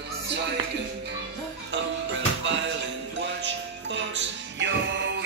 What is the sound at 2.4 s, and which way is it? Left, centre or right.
Music, right.